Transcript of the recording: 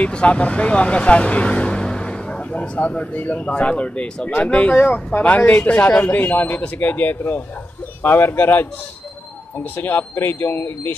To Saturday o hanggang Sunday? Hanggang Saturday lang tayo. Saturday. So Monday, Yan lang kayo, para kayo Monday to special. Saturday, no, andito si Kuya Jetro. Power Garage. Kung gusto nyo upgrade yung ignition.